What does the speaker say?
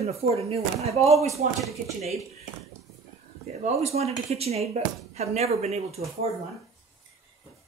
Afford a new one. I've always wanted a KitchenAid. I've always wanted a KitchenAid, but have never been able to afford one.